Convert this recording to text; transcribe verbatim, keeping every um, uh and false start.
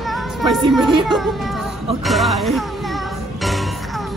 Spicy mayo. I'll cry.